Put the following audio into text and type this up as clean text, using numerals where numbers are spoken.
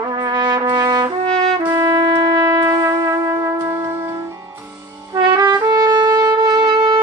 (no speech)